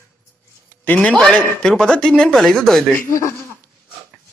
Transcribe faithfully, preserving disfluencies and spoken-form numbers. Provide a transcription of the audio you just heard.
तीन दिन पहले तेरे को पता, तीन दिन पहले ही तो धोए थे।